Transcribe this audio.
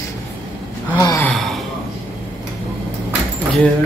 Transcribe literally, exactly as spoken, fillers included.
Ah.